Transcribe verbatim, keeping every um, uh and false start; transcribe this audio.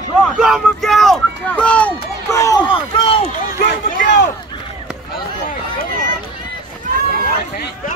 Go, Miguel! Go! Go! Go! Go, Miguel!